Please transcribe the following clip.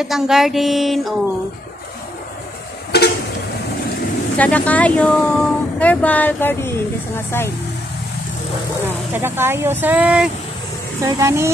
Ang garden, oh. Sada kayo, herbal garden, dito nga side. Na, sada kayo, sir. Sir Danny.